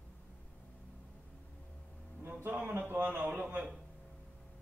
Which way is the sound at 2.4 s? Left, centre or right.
Right.